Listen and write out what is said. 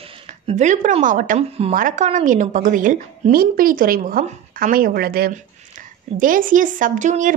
விழுப்புரம் மாவட்டம் மரக்காணம் என்னும் பகுதியில் மீன்பிடி துறைமுகம் அமைய உள்ளது. தேசிய சப் ஜூனியர்.